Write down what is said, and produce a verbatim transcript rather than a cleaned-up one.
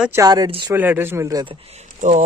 चार adjustable headrest मिल रहे थे। तो।